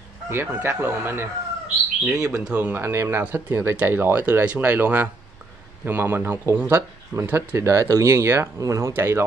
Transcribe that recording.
Ghép mình cắt luôn mấy anh em. Nếu như bình thường anh em nào thích thì người ta chạy lỗi từ đây xuống đây luôn ha. Nhưng mà mình cũng không thích, mình thích thì để tự nhiên vậy đó, mình không chạy lỗi.